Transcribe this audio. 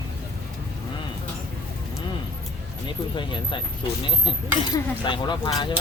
อันนี้เพิ่งเคยเห็นใส่สูตรนี้ ใส่โหระพาใช่ไหม